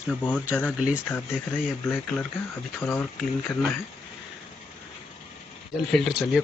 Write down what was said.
इसमें बहुत ज़्यादा ग्लीच था, आप देख रहे हैं ये ब्लैक कलर का, अभी थोड़ा और क्लीन करना है। डीजल फिल्टर चलिए।